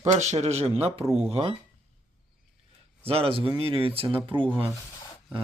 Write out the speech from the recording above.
Перший режим — напруга. Зараз вимірюється напруга.